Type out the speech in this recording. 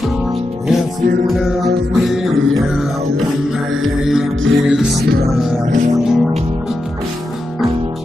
If you love me, I will make you smile.